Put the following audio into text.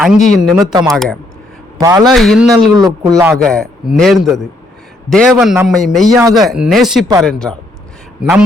அங்கியின் நிமித்தமாக பல இன்னல்களுக்குள்ளாக நேர்ந்தது. தேவன் நம்மை மெய்யாக நேசிப்பார் என்றால்.